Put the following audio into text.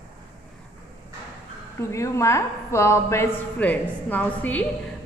To give my best friends. Now see.